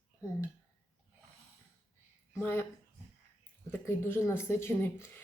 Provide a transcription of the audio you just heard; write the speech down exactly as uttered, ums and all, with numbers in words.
Має такий дуже насичений.